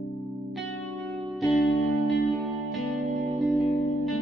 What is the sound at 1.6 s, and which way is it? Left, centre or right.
Music, left.